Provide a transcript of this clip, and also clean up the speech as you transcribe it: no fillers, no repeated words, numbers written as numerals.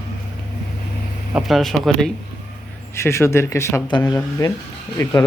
আপনারা সকলেই শিশুদেরকে সাবধানে রাখবেন। এই।